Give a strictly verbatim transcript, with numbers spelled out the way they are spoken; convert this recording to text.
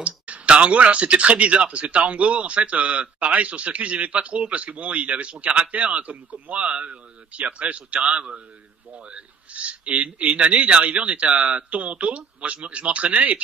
Tarango, alors c'était très bizarre parce que Tarango, en fait, euh, pareil sur le circuit, j'aimais pas trop parce que bon, il avait son caractère, hein, comme comme moi. Hein, euh, puis après sur le terrain, euh, bon. Euh, et, et une année, il est arrivé, on était à Toronto. Moi, je m'entraînais et puis.